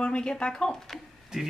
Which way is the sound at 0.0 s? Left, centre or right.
Left.